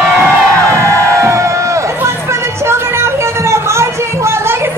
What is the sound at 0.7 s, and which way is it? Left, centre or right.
Crowd, right.